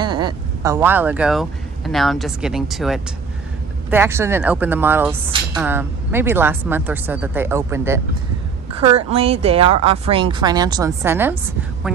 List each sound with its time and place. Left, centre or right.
0.0 s speech: centre